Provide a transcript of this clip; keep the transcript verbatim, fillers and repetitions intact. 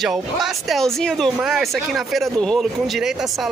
Ó, o pastelzinho do Márcio aqui na Feira do Rolo, com direito a salada.